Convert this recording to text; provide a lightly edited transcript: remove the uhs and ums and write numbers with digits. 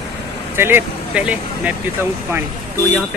चलिए पहले मैं पीता हूँ पानी। तो यहाँ पे।